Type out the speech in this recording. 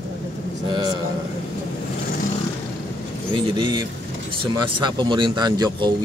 Nah, ini jadi semasa pemerintahan Jokowi.